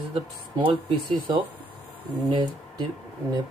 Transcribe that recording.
This is the small pieces of native.